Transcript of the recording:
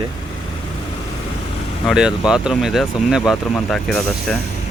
ನೋಡಿ, ಅಲ್ಲಿ ಬಾತ್ರೂಮ್ ಇದೆ, ಸುಮ್ಮನೆ ಬಾತ್ರೂಮ್ ಅಂತ ಹಾಕಿರೋದಷ್ಟೇ.